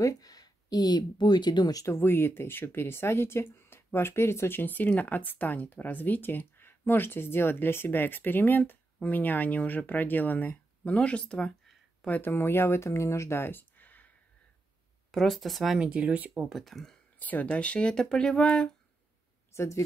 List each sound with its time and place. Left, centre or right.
0.0 s a sound: left
1.9 s speech: left; by 11.3 s centre
12.1 s speech: left
15.0 s speech: centre
15.8 s speech: centre
16.4 s speech: centre
17.2 s speech: left
19.5 s speech: left